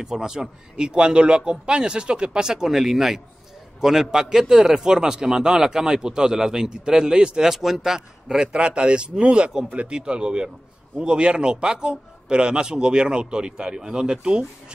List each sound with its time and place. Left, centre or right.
0.0 s a man's voice: centre
8.5 s a man's voice: right